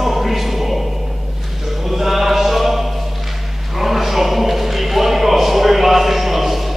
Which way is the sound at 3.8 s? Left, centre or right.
Centre.